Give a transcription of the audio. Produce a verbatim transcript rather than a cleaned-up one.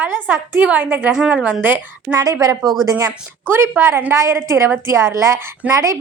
பல சக்தி வாய்ந்த கிரகங்கள் வந்து நடைபெற போகுதுங்க. குறிப்பாக ரெண்டாயிரத்தி இருபத்தி ஆறில் நடை.